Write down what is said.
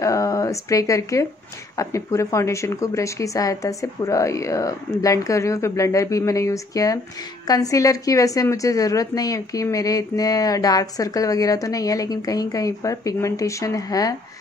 Spray करके अपने पूरे फाउंडेशन को ब्रश की सहायता से पूरा ब्लेंड कर रही हूँ। फिर ब्लेंडर भी मैंने यूज़ किया है। कंसीलर की वैसे मुझे ज़रूरत नहीं है कि मेरे इतने डार्क सर्कल वगैरह तो नहीं है, लेकिन कहीं कहीं पर पिगमेंटेशन है।